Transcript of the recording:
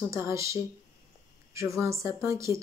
Sont arrachés. Je vois un sapin qui est.